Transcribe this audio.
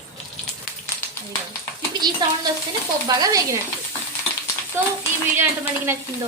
ఇప్పుడు ఈ సౌండ్ వస్తేనే పోపు బాగా వేగినట్టు. సో ఈ వీడియో ఎంతమందికి నచ్చిందో.